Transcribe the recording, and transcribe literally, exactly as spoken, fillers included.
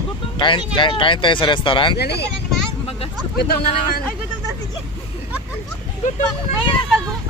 Kain, kain, kain tayo sa restaurant? Dali. Gutom na naman. Ay, gutom na si Gutom na. Mahirap pag